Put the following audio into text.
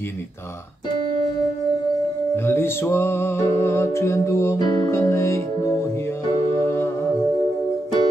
Ni ta. Lal Isua thian duam ka nei hnu hian.